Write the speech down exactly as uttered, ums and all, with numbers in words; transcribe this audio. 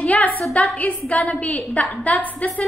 Yeah, so that is gonna be, that that's the